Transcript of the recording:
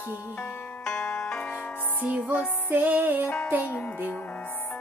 Se você tem um Deus.